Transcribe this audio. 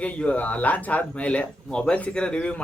Launch ಆದಮೇಲೆ mobile ಸಿಕ್ಕರೆ review.